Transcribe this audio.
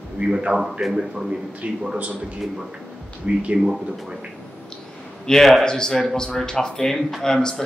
We were down to 10 men for maybe three quarters of the game, but we came out with a point. Yeah, as you said, it was a very tough game, especially.